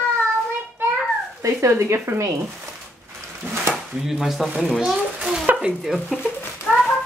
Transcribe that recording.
They said it was a gift for me. You use my stuff anyways. I do.